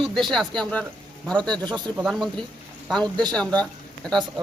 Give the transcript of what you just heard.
উদ্দেশ্যে আজকে আমরা ভারতের যশস্বী প্রধানমন্ত্রী, তার উদ্দেশ্যে আমরা একটা।